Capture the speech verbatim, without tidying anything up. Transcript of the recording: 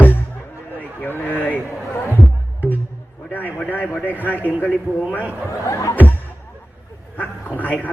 เขียวเลยเขียวเลย พอได้พอได้พอได้ค่าเอ็มกะลิโพมั้ง ฮะของใครครับ